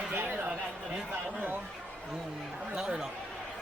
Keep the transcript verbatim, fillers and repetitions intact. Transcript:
อืมนั่นเลยเนาะ.